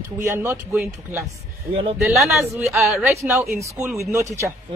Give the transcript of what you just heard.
We are not going to class. We are not. The learners, we are right now in school with no teacher.